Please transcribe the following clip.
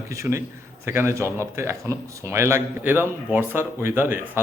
কিছু নেই, সেখানে জল নামতে এখনও সময় লাগবে। এরম বর্ষার ওয়েদারে।